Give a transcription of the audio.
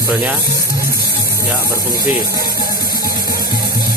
Kabelnya ya berfungsi.